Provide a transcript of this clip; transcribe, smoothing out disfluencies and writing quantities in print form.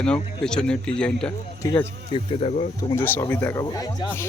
পেছনের ডিজাইনটা, ঠিক আছে, দেখতে থাকো, তোমাদের সবই দেখাবো।